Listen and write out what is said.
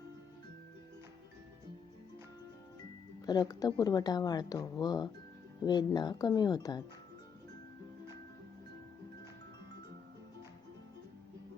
रक्तपुरवठा वाढतो व वेदना कमी होतात.